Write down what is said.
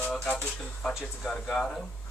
Că atunci când faceți gargară,